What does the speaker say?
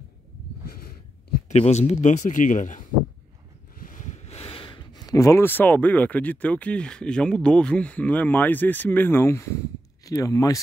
Teve umas mudanças aqui, galera. O valor dessa obra, galera, acredito eu que já mudou, viu? Não é mais esse mês, não. Aqui, ó, mais.